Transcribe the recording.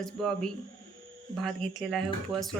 बॉबी भात घेतलेला आहे उपवास.